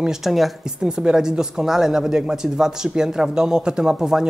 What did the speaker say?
Pomieszczeniach i z tym sobie radzi doskonale, nawet jak macie 2-3 piętra w domu, to to mapowanie